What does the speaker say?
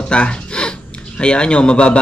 Hayaan nyo, mababa.